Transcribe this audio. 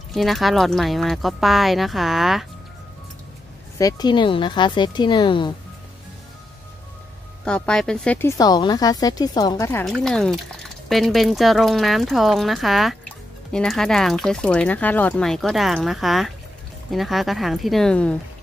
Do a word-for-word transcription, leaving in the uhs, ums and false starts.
นี่นะคะ หลอดใหม่มาก็ป้ายนะคะ เซตที่หนึ่งนะคะ เซตที่หนึ่ง ต่อไปเป็นเซตที่สองนะคะ เซตที่สองกระถางที่หนึ่งเป็นเบญจรงค์น้ำทองนะคะ นี่นะคะ ด่างสวยๆนะคะ หลอดใหม่ก็ด่างนะคะ นี่นะคะ กระถางที่หนึ่ง